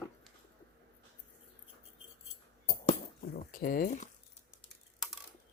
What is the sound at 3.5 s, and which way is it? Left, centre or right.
Speech, left.